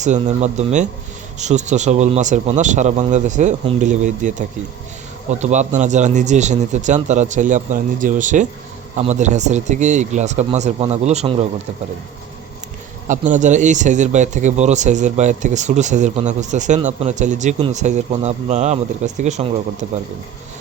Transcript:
মাধ্যমে সুস্থ সবল মাছের পোনা সারা বাংলাদেশে হোম ডেলিভারি দিয়ে থাকি। অথবা আপনারা যারা নিজে এসে নিতে চান, তারা চাইলে আপনারা নিজে এসে আমাদের হ্যাচারি থেকে এই গ্লাস কাপ মাছের পোনাগুলো সংগ্রহ করতে পারেন। আপনারা যারা এই সাইজের বাইরে থেকে বড় সাইজের, বাইরে থেকে ছোটো সাইজের পোনা খুঁজতেছেন, আপনারা চাইলে যে কোনো সাইজের পোনা আপনারা আমাদের কাছ থেকে সংগ্রহ করতে পারবেন।